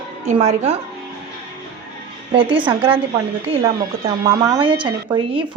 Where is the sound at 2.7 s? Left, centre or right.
Right.